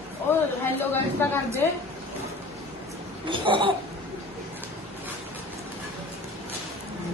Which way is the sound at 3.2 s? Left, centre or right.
Centre.